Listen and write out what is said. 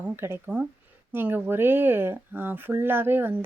கிடைக்கும். நீங்கள் ஒரே ஃபுல்லாகவே வந்து.